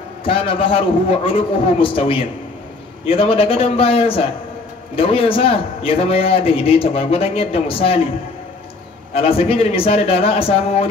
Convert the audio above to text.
Kana zaharuhu wa unuquhu mustawiyan, ya zama da gadon bayansa da wuyansa ya zama ya daidaita gwargwadon yadda misali, ala sabilil misali, da za a samu wani.